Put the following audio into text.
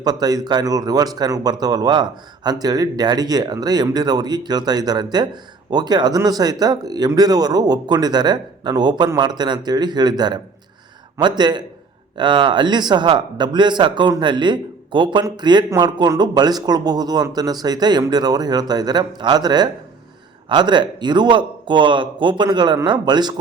25 ಕಾಯಿನ್ಗಳು, rewards ಕಾಯಿನ್ಗಳು ಬರ್ತಾವಲ್ವಾ ಅಂಥೇಳಿ ಡ್ಯಾಡಿಗೆ, ಅಂದರೆ MDರವರಿಗೆ ಕೇಳ್ತಾ ಇದ್ದಾರಂತೆ. ಓಕೆ, ಅದನ್ನು ಸಹಿತ MDರವರು ಒಪ್ಕೊಂಡಿದ್ದಾರೆ. ನಾನು ಓಪನ್ ಮಾಡ್ತೇನೆ ಅಂತೇಳಿ ಹೇಳಿದ್ದಾರೆ. ಮತ್ತು ಅಲ್ಲಿ ಸಹ WS ಅಕೌಂಟ್ನಲ್ಲಿ ಕೂಪನ್ ಕ್ರಿಯೇಟ್ ಮಾಡಿಕೊಂಡು ಬಳಸ್ಕೊಳ್ಬಹುದು ಅಂತಲೂ ಸಹಿತ MDರವರು ಹೇಳ್ತಾ ಇದ್ದಾರೆ. ಆದರೆ ಇರುವ ಕೂಪನ್ಗಳನ್ನು ಬಳಸ್ಕೊ.